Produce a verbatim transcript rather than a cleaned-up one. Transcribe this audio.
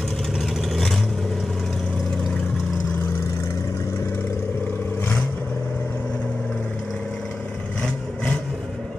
(no speech)